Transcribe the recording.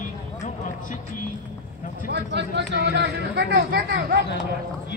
No a na třetí pozici je.